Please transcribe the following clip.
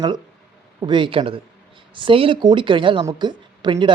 നിങ്ങൾ ഉപയോഗിക്കേണ്ടത്. സെയിൽ കൂടിക്കഴിഞ്ഞാൽ നമുക്ക് പ്രിൻറ്റഡ്.